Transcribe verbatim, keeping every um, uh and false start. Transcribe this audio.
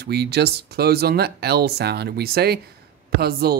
We just close on the L sound. We say puzzle.